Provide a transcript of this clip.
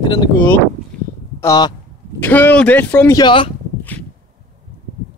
It in the goal. Curled it from here.